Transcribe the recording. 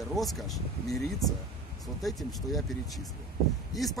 Роскошь мириться с вот этим, что я перечислил. И